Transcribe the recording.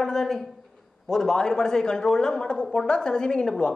හදන්නේ. මොකද බාහිර පරිසරයේ කන්ට්‍රෝල් නම් මට පොඩ්ඩක් සැනසීමෙන් ඉන්න පුළුවන්.